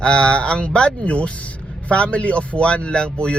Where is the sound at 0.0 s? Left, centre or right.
Left.